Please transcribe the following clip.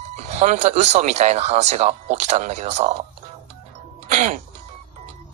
ほんと嘘みたいな話が起きたんだけどさ。